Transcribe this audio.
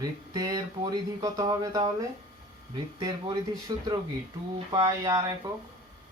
বৃত্তের পরিধি কত হবে তাহলে? বৃত্তের পরিধির সূত্র কি? 2 পাই আর একক।